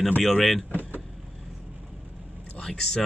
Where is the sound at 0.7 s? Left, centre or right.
Right.